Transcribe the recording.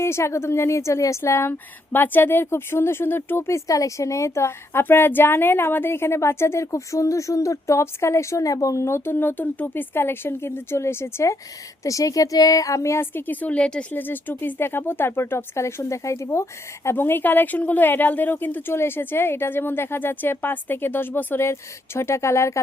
স্বাগতম জানিয়ে চলে আসলাম বাচ্চাদের খুব সুন্দর সুন্দর টু পিস কালেকশনে। তো আপনারা জানেন আমাদের এখানে বাচ্চাদের খুব সুন্দর সুন্দর টপস কালেকশন এবং নতুন নতুন two piece collection কিন্তু চলে এসেছে। তো সেই ক্ষেত্রে আমি আজকে কিছু latest latest two piece দেখাবো, তারপর টপস কালেকশন দেখাই দিব। এবং এই কালেকশনগুলো অ্যাডাল্টদেরও কিন্তু চলে এসেছে। এটা যেমন দেখা যাচ্ছে 5 থেকে 10 বছরের 6টা কালার।